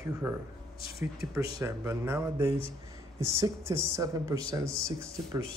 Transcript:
You heard, it's 50%, but nowadays it's 67%, 60%.